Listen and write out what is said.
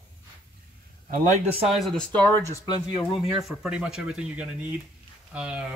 I like the size of the storage. There's plenty of room here for pretty much everything you're gonna need.